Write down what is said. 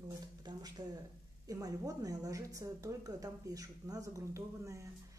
Вот, потому что эмаль водная ложится только, там пишут, на загрунтованное.